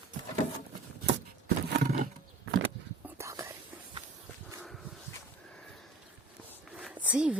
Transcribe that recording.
Так. Цей.